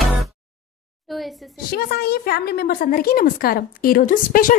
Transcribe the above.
Shivasai family members అందరికీ నమస్కారం. ఈరోజు స్పెషల్.